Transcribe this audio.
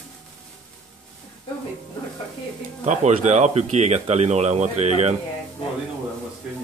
Taposd, de apjuk kiégette a linoleumot régen. A linoleum az könnyű.